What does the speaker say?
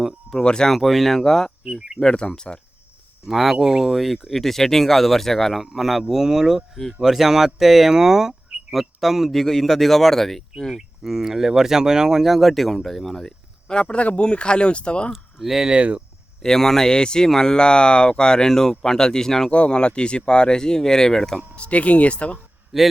ఇప్పుడు వర్షం పోయినాక పెడతాం సార్. మనకు ఇటు సెట్టింగ్ కాదు వర్షాకాలం. మన భూములు వర్షం వస్తే ఏమో మొత్తం ఇంత దిగబడుతుంది. వర్షం పోయినా కొంచెం గట్టిగా ఉంటుంది మనది. మరి అప్పటిదాకా భూమి ఖాళీ ఉంచుతావా? లేదు, ఏమన్నా వేసి మళ్ళా ఒక 2 పంటలు తీసినానుకో మళ్ళీ తీసి పారేసి వేరే పెడతాం. స్టేకింగ్ చేస్తావా?